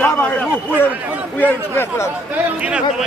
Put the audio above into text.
उयो।